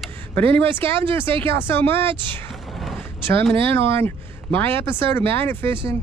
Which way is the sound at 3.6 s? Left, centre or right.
Centre.